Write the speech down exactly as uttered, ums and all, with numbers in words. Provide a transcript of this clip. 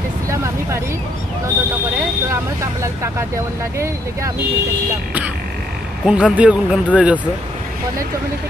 গেছিলাম আমি বাড়ি নন্দননগরে, তো আমার কামলার টাকা দেওয়ার লাগে লেগে আমি নিতেছিলাম। কোনখান থেকে কোনখান থেকে যাচ্ছে? কলেজ জমিতে।